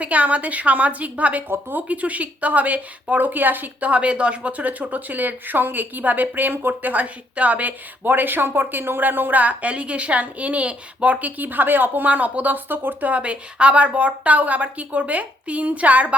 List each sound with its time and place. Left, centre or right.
0.0 s a woman's voice: right